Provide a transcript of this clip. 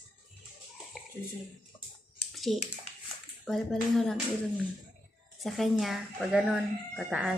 Si, pare-pareho lang ilong niya. Sa kanya, pag ganon, pataas.